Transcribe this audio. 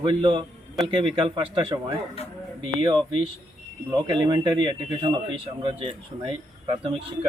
হইল কালকে বিকাল 5টার সময় BEO office, block elementary education office, আমরা যে সোনাই প্রাথমিক শিক্ষা।